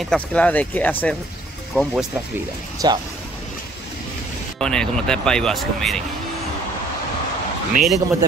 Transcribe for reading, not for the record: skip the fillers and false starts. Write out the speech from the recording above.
Claras de qué hacer con vuestras vidas. Chao. Cómo está el País Vasco, miren. Miren cómo está.